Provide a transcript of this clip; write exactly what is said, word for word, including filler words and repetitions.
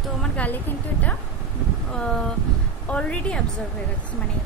তো আমার গালে কিন্তু এটা অলরেডি অ্যাবজর্ব হয়ে গেছে, মানে।